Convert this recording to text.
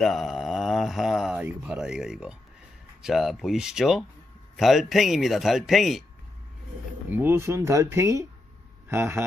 아하, 이거 봐라, 이거. 자, 보이시죠? 달팽이입니다. 달팽이. 무슨 달팽이? 하하.